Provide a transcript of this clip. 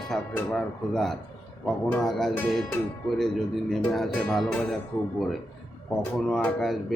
Subscriber খোঁজার। কখনো আকাশ বেয়ে চুপ করে যদি নেমে আসে ভালোবাসা খুব ভোরে, কখনো আকাশ।